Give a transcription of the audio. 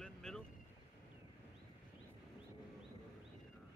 In the middle.